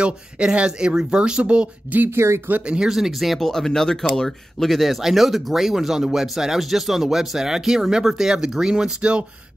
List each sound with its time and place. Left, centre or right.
0.0 s speech: centre
2.0 s speech: right
2.6 s speech: centre
2.9 s speech: centre
3.3 s speech: centre